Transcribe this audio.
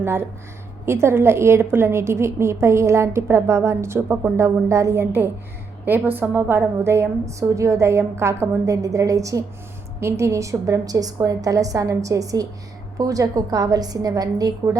ఉన్నారు. ఇతరుల ఏడుపులనేటివి మీపై ఎలాంటి ప్రభావాన్ని చూపకుండా ఉండాలి అంటే రేపు సోమవారం ఉదయం సూర్యోదయం కాకముందే నిద్రలేచి ఇంటిని శుభ్రం చేసుకొని తలస్నానం చేసి పూజకు కావలసినవన్నీ కూడా.